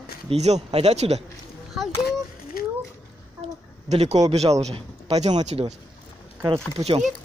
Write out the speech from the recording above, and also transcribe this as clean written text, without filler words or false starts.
Видел? Айда отсюда. Далеко убежал уже. Пойдем отсюда вот. Коротким путем.